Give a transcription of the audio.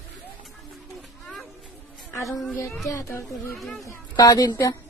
आरून घेत्या तर तुझी दिलत्या. का दिल त्या?